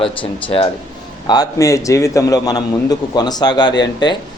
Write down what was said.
ఆలోచన చేయాలి. ఆత్మీయ జీవితంలో మనం ముందుకు కొనసాగాలి అంటే.